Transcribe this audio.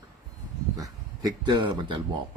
นะ texture มันจะบอก